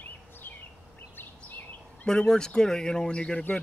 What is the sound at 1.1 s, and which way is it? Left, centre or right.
Bird vocalization, left.